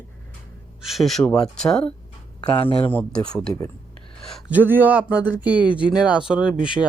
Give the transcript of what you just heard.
শিশু বাচ্চার কানের মধ্যে ফু দিবেন। যদিও আপনাদেরকে এই জিনের আসরের বিষয়ে।